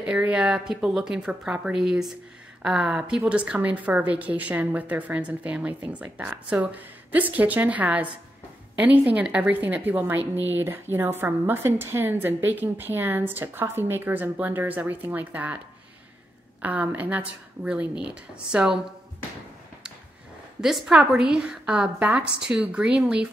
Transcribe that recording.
Area, people looking for properties, people just coming for a vacation with their friends and family, things like that. So this kitchen has anything and everything that people might need, you know, from muffin tins and baking pans to coffee makers and blenders, everything like that. And that's really neat. So this property backs to Greenleaf.